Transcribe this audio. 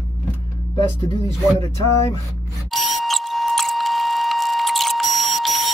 Best to do these one at a time.